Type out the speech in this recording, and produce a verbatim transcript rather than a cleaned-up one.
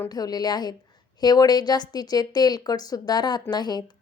ठेवलेले आहेत. हे वडे जास्तीचे तेलकटसुद्धा राहत नाहीत.